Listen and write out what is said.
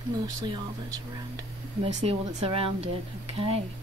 Mostly all that's around. Mostly all that's around it. Okay.